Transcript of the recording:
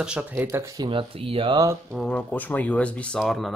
Շատ հետաքրքիր մի հատ իրա, որ կոչվում է USB սառնան։